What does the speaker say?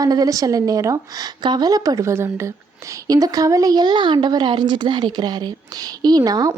மனதில் சில நேரம் கவலைப்படுவதுண்டு. இந்த கவலையெல்லாம் ஆண்டவர் அறிஞ்சிட்டு தான் இருக்கிறாரு. ஏன்னா.